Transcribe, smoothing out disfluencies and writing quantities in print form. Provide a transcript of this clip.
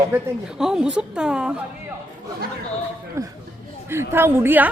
아, 무섭다. 다음 우리야?